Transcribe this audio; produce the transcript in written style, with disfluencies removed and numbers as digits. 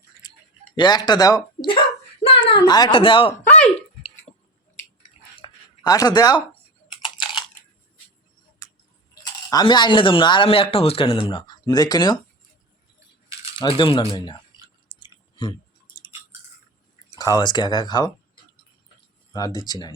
এ একটা দাও। না না না। আর একটা দাও। আর একটা দাও। আমি আইনে দেব না, আর আমি একটা ফুচকা এনে দেব না, তুমি দেখে নিও। আর দেব না আমি না। খাও আজকে একা একা খাও, আর দিচ্ছি না।